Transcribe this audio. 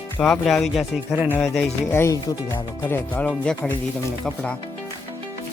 તો આપણે આવી જશે ઘરે ને હવે જઈશું એ તૂટી જાય. હાલો ઘરે. તો હાલો દેખાડી દઈએ તમને કપડાં.